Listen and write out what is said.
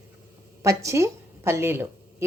పచ్చి పల్లీలు.